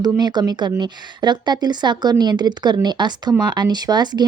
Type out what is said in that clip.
मधुमेह कमी करणे, रक्तातील साखर नियंत्रित करणे, अस्थमा आणि श्वास.